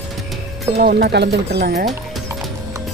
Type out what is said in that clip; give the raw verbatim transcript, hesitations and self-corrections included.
நல்லா ஒன்றா கலந்து விட்டுடலாங்க.